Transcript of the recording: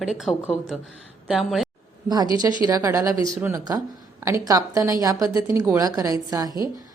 खवखवतं, त्यामुळे भाजीच्या शिरा काढायला विसरू नका. आणि कापताना या पद्धतीने गोळा करायचा आहे.